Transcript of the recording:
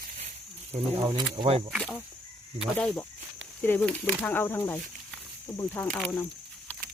ตัวนี้เอานี่เอาไว้บ่ บ่เอา เอาได้บ่ สิได้เบิ่งทางเอาทางใด เบิ่งทางเอานำ